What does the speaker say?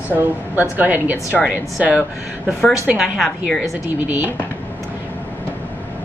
So let's go ahead and get started. So the first thing I have here is a DVD.